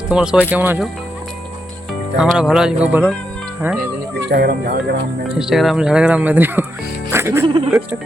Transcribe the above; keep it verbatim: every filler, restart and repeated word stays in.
তোমরা সবাই কেমন আছো? আমরা ভালো আছি, খুব ভালো। হ্যাঁ, ইনস্টাগ্রাম ঝাড়গ্রাম। ইনস্টাগ্রাম ঝাড়গ্রাম মেদিনীপুর।